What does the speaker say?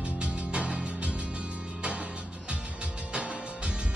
(no speech)